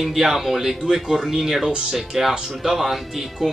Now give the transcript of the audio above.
Prendiamo le due cornine rosse che ha sul davanti con